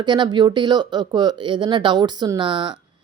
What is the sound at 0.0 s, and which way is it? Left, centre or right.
A woman's voice, centre.